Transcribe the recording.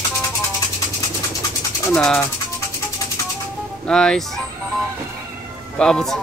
Ano? Nice. Paabot.